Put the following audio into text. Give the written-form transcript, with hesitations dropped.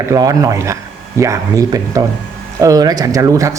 ร้อนหน่อยละอย่างนี้เป็นต้น แล้วฉันจะรู้ทัก